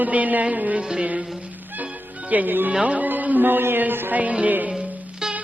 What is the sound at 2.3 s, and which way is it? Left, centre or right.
Speech, right.